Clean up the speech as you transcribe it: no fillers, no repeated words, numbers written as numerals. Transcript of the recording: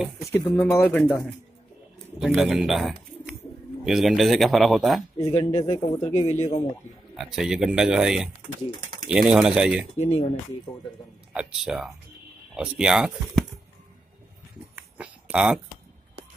इसकी दुम में मगर गंडा है। दुम में गंडा है। इस गंडे से क्या फ़र्क होता है? इस गंडे से कबूतर की वैल्यू कम होती है। अच्छा, ये गंडा जो है ये जी, ये नहीं होना चाहिए। ये नहीं होना चाहिए कबूतर का। अच्छा, और उसकी आँख? आँख।